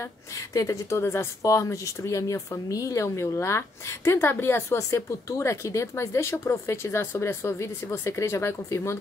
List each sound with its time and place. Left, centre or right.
0.6 s speech: left